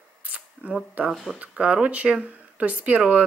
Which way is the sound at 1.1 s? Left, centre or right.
Centre.